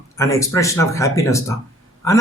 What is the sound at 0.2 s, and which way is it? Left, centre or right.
A man's voice, centre.